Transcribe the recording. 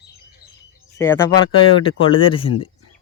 సీతాఫలకాయ ఒకటి కళ్ళు తెరిచింది.